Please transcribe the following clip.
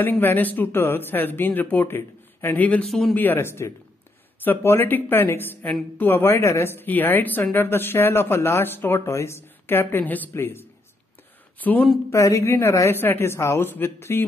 Selling Venice to Turks has been reported and he will soon be arrested. Sir Politic panics and to avoid arrest, he hides under the shell of a large tortoise kept in his place. Soon Peregrine arrives at his house with three